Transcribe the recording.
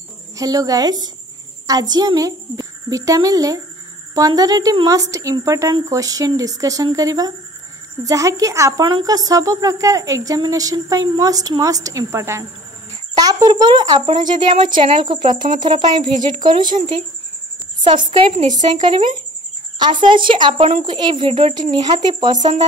Hello guys, ଆଜି ଆମେ ଭିଟାମିନ୍ରେ 15ଟି most important question discussion କରିବା, ଯାହାକି ଆପଣଙ୍କ ସବୁ ପ୍ରକାର ଏକ୍ଜାମିନେସନ୍ ପାଇଁ most most important. ତା ପୂର୍ବରୁ ଆପଣ ଯଦି ଆମ ଚ୍ୟାନେଲକୁ ପ୍ରଥମ ଥର ପାଇଁ ଭିଜିଟ୍ କରୁଛନ୍ତି, ସବସ୍କ୍ରାଇବ୍ ନିଶ୍ଚୟ କରିବେ। ଆଶା ଅଛି ଆପଣଙ୍କୁ ଏଇ ଭିଡ଼ିଓଟି ନିହାତି ପସନ୍ଦ।